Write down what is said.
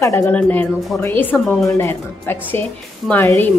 കടകളുണ്ടായിരുന്നു, കുറേ സംഭവങ്ങളുണ്ടായിരുന്നു. പക്ഷേ മഴയും